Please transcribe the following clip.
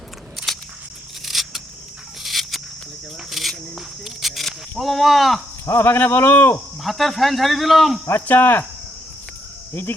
ও মামা। হ্যাঁ ভাগনা, বলো। ভাতের ফ্যান ঝাড়িয়ে দিলাম। আচ্ছা, এইদিকে।